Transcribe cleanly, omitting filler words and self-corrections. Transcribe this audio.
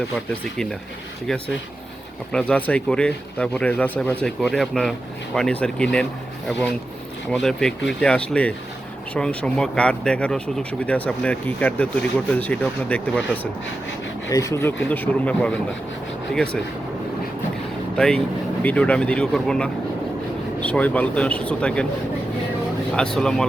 পারতেছি কি না, ঠিক আছে। আপনারা যাচাই করে তারপরে যাচাই বাছাই করে আপনার ফার্নিচার কিনেন। এবং আমাদের ফ্যাক্টরিতে আসলে স্বয়ং সম্ভব কাঠ দেখারও সুযোগ সুবিধা আছে, আপনার কী কাঠ দিয়ে তৈরি করতেছে সেটাও আপনার দেখতে পারতেছেন। এই সুযোগ কিন্তু শোরুমে পাবেন না, ঠিক আছে। তাই ভিডিওটা আমি দীর্ঘ করব না। সবাই ভালো থাকেন, সুস্থ থাকেন। আসসালামু।